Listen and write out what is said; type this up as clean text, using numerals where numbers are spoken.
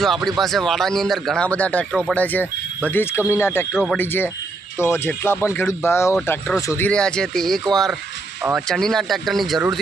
આપણી પાસે વાડાની અંદર ઘણા બધા ટ્રેક્ટરો પડે છે, બધી જ કંપનીના ટ્રેક્ટરો પડી છે. તો જેટલા પણ ખેડૂત ભાઈઓ ટ્રેક્ટરો શોધી રહ્યા છે તે એકવાર ચંડીના ટ્રેક્ટરની જરૂરથી.